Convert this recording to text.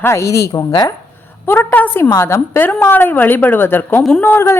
ஐதீகங்க. புரட்டாசி மாதம் பெருமாளை வழிபடுவதற்கும் முன்னோர்கள்.